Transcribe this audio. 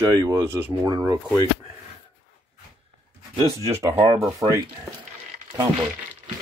Show you was this morning real quick. This is just a Harbor Freight tumbler.